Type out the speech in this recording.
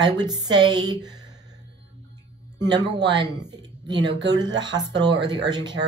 I would say, number one, go to the hospital or the urgent care.